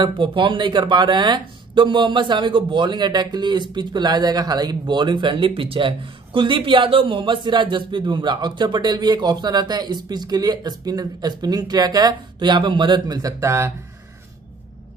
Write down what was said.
Perform नहीं कर पा रहे हैं तो मोहम्मद शमी को बॉलिंग अटैक के लिए इस पिच पे लाया जाएगा, हालांकि bowling friendly pitch है। कुलदीप यादव, मोहम्मद सिराज, जसप्रीत बुमराह, अक्षर पटेल भी एक ऑप्शन रहता है इस पिच के लिए, स्पिनिंग ट्रैक है तो यहाँ पे मदद मिल सकता है।